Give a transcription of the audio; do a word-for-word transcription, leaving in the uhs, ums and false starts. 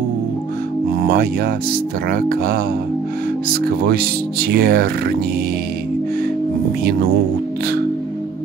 Моя строка сквозь тернии минут.